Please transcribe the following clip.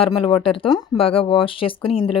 Normal వాటర్తో బాగా wash చేసుకుని ఇందులో.